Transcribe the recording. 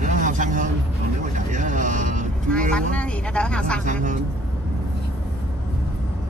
Nó hao xăng hơn, còn nếu mà chạy hai bánh thì nó đỡ hao xăng hơn.